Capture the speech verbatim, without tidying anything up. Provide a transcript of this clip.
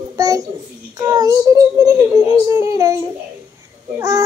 Motor vehicles, it's only gonna last until July. Pwede.